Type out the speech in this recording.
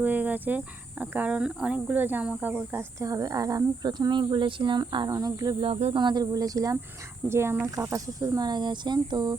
হয়ে গেছে, কারণ অনেকগুলো জামা কাপড় কাচতে হবে। আর আমি প্রথমেই বলেছিলাম, আর অনেকগুলো ব্লগেও তোমাদের বলেছিলাম যে আমার কাকা শ্বশুর মারা গেছেন, তো।